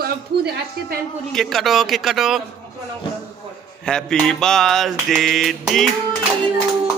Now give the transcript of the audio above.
আজকে প্যান্ট পরি। কেক কাটো, কেক কাটো। Happy birthday D.